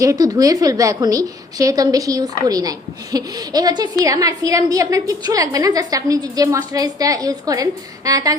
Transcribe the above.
যেহেতু ধুয়ে ফেলবো এখনই, সেহেতু আমি বেশি ইউজ করি নাই। এই হচ্ছে সিরাম। আর সিরাম দিয়ে আপনার কিচ্ছু লাগবে না, জাস্ট আপনি যে ময়শ্চারাইজটা ইউজ করেন তার।